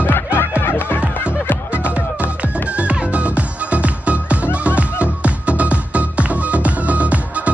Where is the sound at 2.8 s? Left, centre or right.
Right.